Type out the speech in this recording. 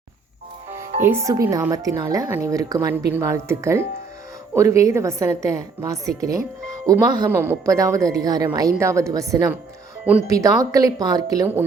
இயேசுவின் நாமத்தினால அனைவருக்கும் அன்பின் வாழ்த்துக்கள். ஒரு வேத வசனத்தை வாசிக்கிறேன். உபாகமம் 30வது அதிகாரம் 5வது வசனம். உன் பிதாக்களை பார்க்கிலும் உன்